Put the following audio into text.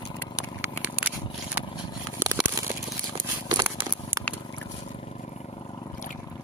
(no speech)